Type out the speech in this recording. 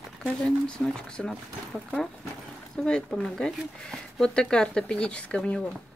Покажи нам, сыночек, сынок показывает, помогает мне. Вот такая ортопедическая у него.